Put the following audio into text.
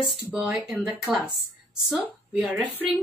Boy in the class. So we are referring